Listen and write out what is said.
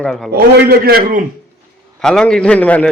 ও অইলো গি এক রুম। পালং ইখান মানে।